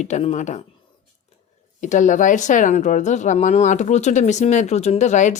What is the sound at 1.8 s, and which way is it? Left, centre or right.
Speech, left.